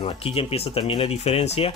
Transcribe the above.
Aquí ya empieza también la diferencia.